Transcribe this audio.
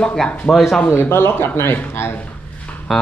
Lót gạch. Bơi xong rồi tới lót gạch này.